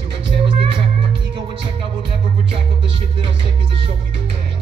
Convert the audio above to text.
Examines the track, my ego in check. I will never retract of the shit that I say, 'cause it show me the path.